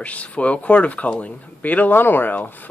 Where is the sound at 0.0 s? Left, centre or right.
Left.